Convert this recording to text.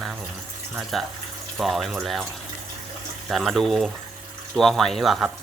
นะครับผมน่าจะฝ่อไปหมดแล้ว แต่มาดู ตัวหอยดีกว่าครับ